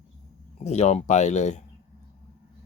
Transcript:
ไม่ยอมไปเลย